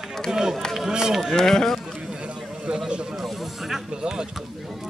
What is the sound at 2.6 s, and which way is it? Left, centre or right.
Speech, right.